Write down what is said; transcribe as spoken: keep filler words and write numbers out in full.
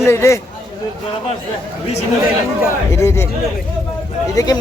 এটি এটি এটি এটি।